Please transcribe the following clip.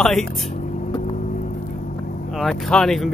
Light. I can't even